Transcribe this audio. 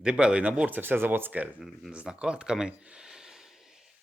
Дебелий набор, це все заводське, з накатками.